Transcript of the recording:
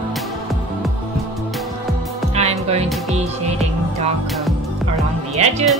I'm going to be shading darker along the edges.